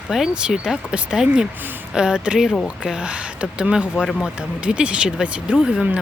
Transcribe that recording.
Пенсію, так, останні 3 роки. Тобто ми говоримо там 2022 ви мене.